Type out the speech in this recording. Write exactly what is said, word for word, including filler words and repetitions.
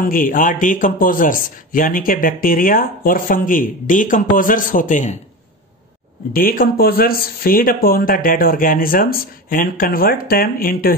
Fungi are decomposers, यानी कि bacteria और फंगी डीकम्पोजर्स होते हैं। Decomposers feed upon the dead organisms and convert them into